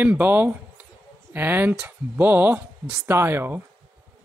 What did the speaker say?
Ball and ball style.